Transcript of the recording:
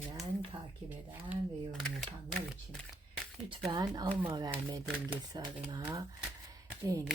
Takip eden ve yorum yapanlar için lütfen alma verme dengesi adına beğeni.